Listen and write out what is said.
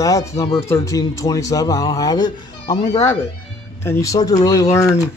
That's number 1327. I don't have it. I'm going to grab it. And you start to really learn.